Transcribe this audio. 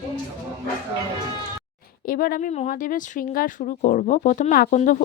এবার আমি মহাদেবের শৃঙ্গার শুরু করব। প্রথমে আকন্দ।